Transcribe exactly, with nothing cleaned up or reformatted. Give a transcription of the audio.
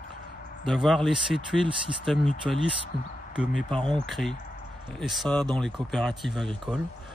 D'avoir laissé tuer le système mutualiste que mes parents ont créé. Et ça, dans les coopératives agricoles.